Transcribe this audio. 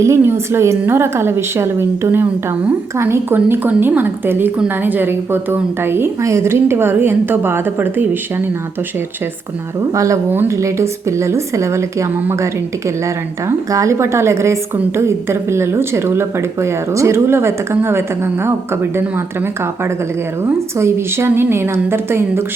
Daily న్యూస్లో ఎన్నో రకాల విషయాలు వింటూనే ఉంటాము. కానీ కొన్ని కొన్ని మనకు తెలియకుండానే జరిగిపోతూ ఉంటాయి. మా ఎదురింటి వారు ఎంతో బాధపడుతూ ఈ విషయాన్ని నాతో షేర్ చేసుకున్నారు. వాళ్ళ ఓన్ రిలేటివ్స్ పిల్లలు సెలవులకి అమ్మమ్మ గారింటికి వెళ్ళారంట. గాలిపటాలు ఎగరేసుకుంటూ ఇద్దరు పిల్లలు చెరువులో పడిపోయారు. చెరువులో వెతకంగా వెతకంగా ఒక్క బిడ్డను మాత్రమే కాపాడగలిగారు. సో ఈ విషయాన్ని నేను అందరితో ఎందుకు